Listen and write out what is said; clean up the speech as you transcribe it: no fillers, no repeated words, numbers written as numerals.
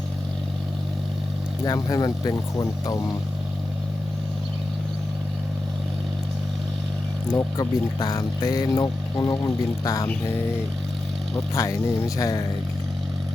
ย่ำให้มันเป็นโคลนตม นกก็บินตามเต้นกมันบินตามให้ รถไถนี่ไม่ใช่อะไร